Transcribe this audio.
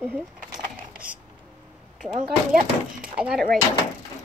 Strongarm, yep, I got it right.